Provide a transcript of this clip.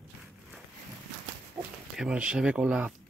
Qué mal se ve con la